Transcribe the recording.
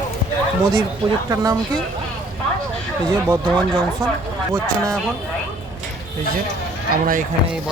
মোদির প্রজেক্টটার নাম কি? এই যে বর্ধমান জংশন হচ্ছে না এখন। এই যে আমরা এখানে।